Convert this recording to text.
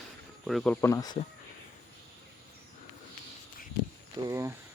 পরিকল্পনা আছে। তো।